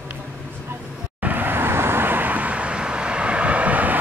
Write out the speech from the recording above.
(no speech)